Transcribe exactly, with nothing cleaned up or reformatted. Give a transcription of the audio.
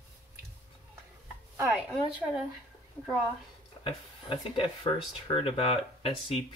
Alright, I'm gonna try to draw. I, f- I think I first heard about S C P.